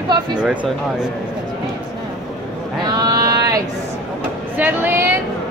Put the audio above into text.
On the right side. Oh, yeah. Nice. Settle in.